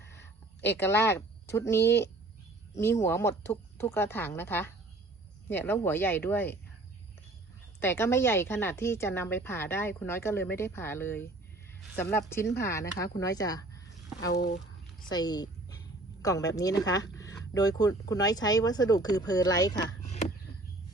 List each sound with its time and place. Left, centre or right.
0.8 s a woman's voice: centre
7.8 s a woman's voice: centre
14.3 s speech: left
15.1 s a woman's voice: centre
20.0 s a sound: left